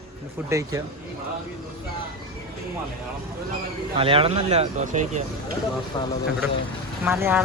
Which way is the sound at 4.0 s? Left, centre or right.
Centre.